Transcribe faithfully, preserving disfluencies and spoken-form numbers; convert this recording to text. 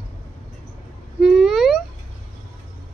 Hmm?